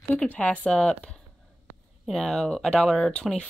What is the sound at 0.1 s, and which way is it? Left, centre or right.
Speech, left.